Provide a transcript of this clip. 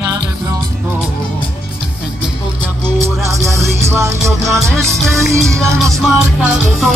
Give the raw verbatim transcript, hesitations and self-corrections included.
De pronto, el tiempo que apura de arriba y otra despedida nos marca de todo.